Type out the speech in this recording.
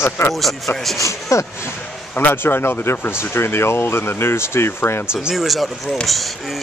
Old Steve Francis. I'm not sure I know the difference between the old and the new Steve Francis. The new is out the Bronx.